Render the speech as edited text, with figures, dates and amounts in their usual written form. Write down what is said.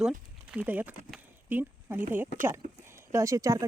2, इथं 1, 3 आणि इथं 1, 4. तर असे 4.